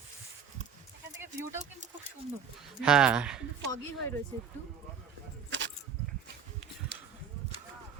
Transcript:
এখান থেকে ভিউটাও কিন্তু খুব সুন্দর। হ্যাঁ, কিন্তু ফগি হয়ে রয়েছে একটু।